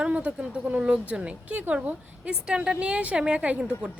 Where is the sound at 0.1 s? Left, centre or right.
Right.